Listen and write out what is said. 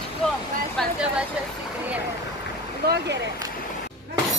Большой, большой секрет. Блогеры.